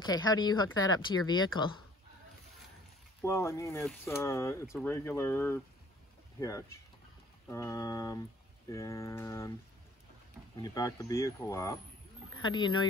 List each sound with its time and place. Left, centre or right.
0.1 s speech: centre
3.2 s speech: centre
10.5 s speech: centre